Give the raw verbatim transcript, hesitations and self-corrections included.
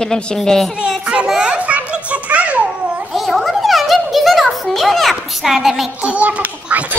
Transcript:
Girdim şimdi. Şurayı açalım. Farklı çatal mı olur? E, olabilir ancak güzel olsun diye öyle yapmışlar demek ki.